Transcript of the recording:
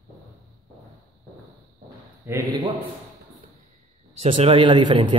Se observa bien la diferencia.